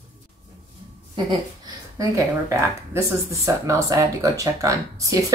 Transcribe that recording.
Okay, we're back. This is the something else I had to go check on. See if